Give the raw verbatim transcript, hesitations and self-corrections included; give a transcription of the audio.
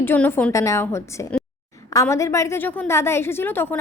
জন্য ফোনটা নেওয়া হচ্ছে। আমাদের বাড়িতে যখন দাদা এসেছিল তখন।